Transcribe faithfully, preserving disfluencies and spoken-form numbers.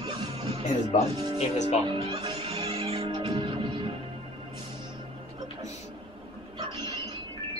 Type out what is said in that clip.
In his bum? In his bum.